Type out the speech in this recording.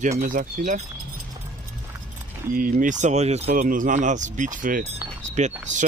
Idziemy za chwilę. I miejscowość jest podobno znana z bitwy z